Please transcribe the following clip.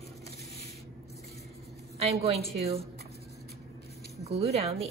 I'm going to glue down the